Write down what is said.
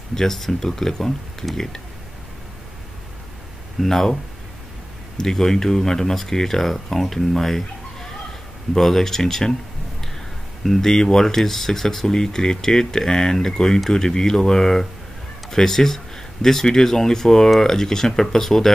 Just simple click on create. Now they're going to MetaMask create an account in my browser extension. The wallet is successfully created and going to reveal our phrases. This video is only for education purpose, so that.